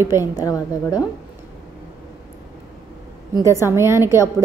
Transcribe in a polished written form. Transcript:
అయిపోయిన తర్వాత కూడా ఇంకా సమయానికి అప్పుడు.